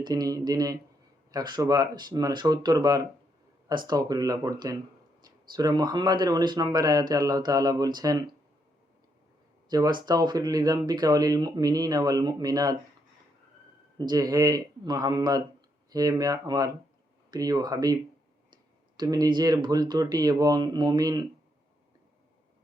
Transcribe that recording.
তিনি দিনে 100 বার, মানে 70 বার আস্তাগফিরুল্লাহ পড়তেন। সূরা মুহাম্মাদের 19 নম্বর আয়াতে আল্লাহ তাআলা বলছেন যে ওয়াস্তাগফির লিযামবিকা ওয়ালিল মুমিনিনা ওয়াল মুমিনাত, যে হে মুহাম্মদ, হে আমার প্রিয় হাবিব, তুমি নিজের ভুল ত্রুটি এবং মুমিন।